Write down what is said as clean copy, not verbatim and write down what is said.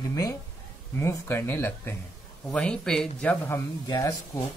में मूव करने लगते हैं। वहीं पे जब हम गैस को